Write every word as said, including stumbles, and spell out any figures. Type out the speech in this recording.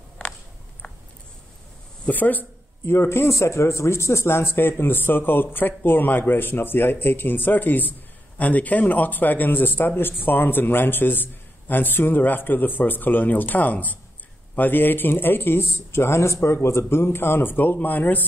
The first European settlers reached this landscape in the so-called Trekboer migration of the eighteen thirties, and they came in ox wagons, established farms and ranches, and soon thereafter the first colonial towns. By the eighteen eighties, Johannesburg was a boomtown of gold miners.